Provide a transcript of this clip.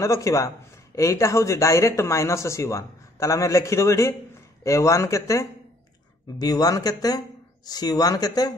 ରଖିବା, ଏଇଟା ହେଉଛି direct minus C1। ତାହେଲେ ଆମେ ଲେଖିଦେବୁ ଏଠି A1 କେତେ, B1 କେତେ, C1 କେତେ।